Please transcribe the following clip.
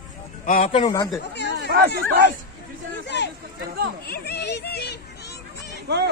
అక్కడ ఉండు అంతే.